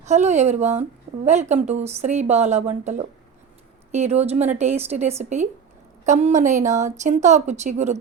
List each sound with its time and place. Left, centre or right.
0.0 s speech: right